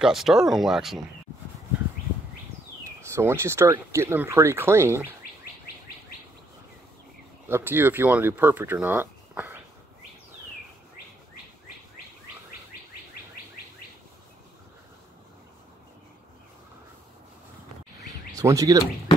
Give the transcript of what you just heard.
Got started on waxing them. So once you start getting them pretty clean, up to you if you want to do perfect or not. So once you get it